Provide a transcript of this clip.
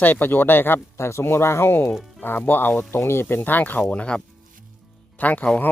ใช้ประโยชน์ได้ครับถ้าสมมติว่าเฮาบ่เอาตรงนี้เป็นทางเขานะครับ ทางเขาเฮา